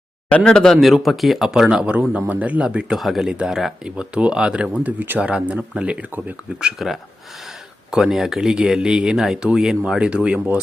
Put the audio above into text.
ಕನ್ನಡದ ನಿರೂಪಕಿ ಅಪರ್ಣ ಅವರು ನಮ್ಮನ್ನೆಲ್ಲ ಬಿಟ್ಟು ಹೋಗಲಿದ್ದಾರೆ ಇವತ್ತು. ಆದರೆ ಒಂದು ವಿಚಾರ ನೆನಪಿನಲ್ಲಿ ಇಟ್ಕೋಬೇಕು ವೀಕ್ಷಕರ, ಕೊನೆಯ ಗಳಿಗೆಯಲ್ಲಿ ಏನಾಯಿತು, ಏನು ಮಾಡಿದ್ರು ಎಂಬ.